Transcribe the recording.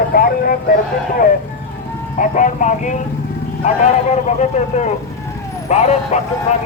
कार्य कर्तृत्व आपण मागील आठवडाभर बघत होतो. भारत पाकिस्तान.